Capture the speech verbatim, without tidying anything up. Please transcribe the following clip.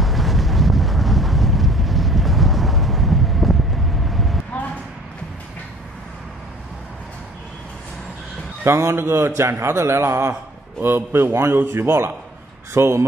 刚刚这个检查的来了啊，呃，被网友举报了，说我们。